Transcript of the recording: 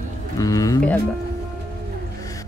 Kaya.